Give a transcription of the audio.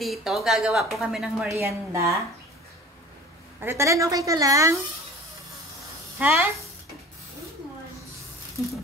Dito, gagawa po kami ng merienda. Ate Talen, okay ka lang? Ha?